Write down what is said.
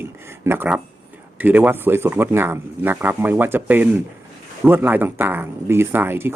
นะครับ ถือได้ว่าสวยสดงดงามนะครับ ไม่ว่าจะเป็น ลวดลายต่างๆ ดีไซน์ที่